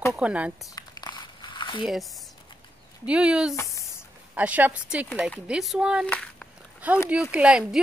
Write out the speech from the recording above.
Coconut. Yes. Do you use a sharp stick like this one? How do you climb? Do